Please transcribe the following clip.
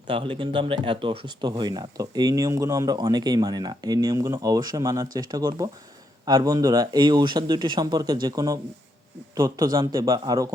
তাহলে কিন্তু আমরা এত অসুস্থ হই না। তো এই নিয়মগুলো আমরা অনেকেই মানি না, এই নিয়মগুলো অবশ্যই মানার চেষ্টা করব। আর বন্ধুরা, এই ঔষধ দুটি সম্পর্কে যে কোনো তথ্য জানতে বা আরও।